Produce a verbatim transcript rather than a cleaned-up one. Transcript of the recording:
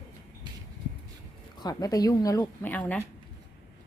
คอร์ดไม่ไปยุ่งนะลูกไม่เอานะ